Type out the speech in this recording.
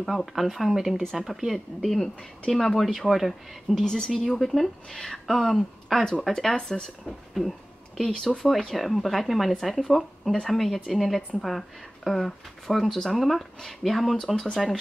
Überhaupt anfangen mit dem Designpapier? Dem Thema wollte ich heute dieses Video widmen. Also als erstes gehe ich so vor, ich bereite mir meine Seiten vor und das haben wir jetzt in den letzten paar Folgen zusammen gemacht. Wir haben uns unsere Seiten